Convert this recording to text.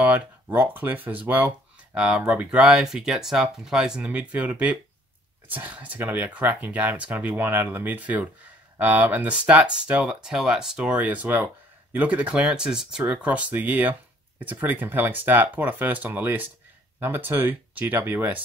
Rockcliffe as well. Robbie Gray, if he gets up and plays in the midfield a bit, it's going to be a cracking game. It's going to be one out of the midfield. And the stats tell that story as well. You look at the clearances through across the year, it's a pretty compelling stat. Port are first on the list. Number 2, GWS.